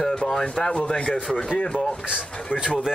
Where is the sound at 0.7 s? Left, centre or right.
Left.